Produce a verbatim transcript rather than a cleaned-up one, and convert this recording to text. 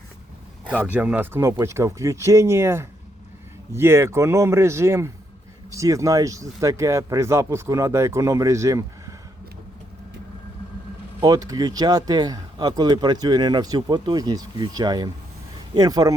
Також у нас кнопочка включення. Є економ режим. Всі знають, що це таке. При запуску треба економ режим відключати, а коли працює не на всю потужність, включаємо. Інформація.